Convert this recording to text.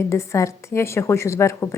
Десерт. Я ще хочу зверху.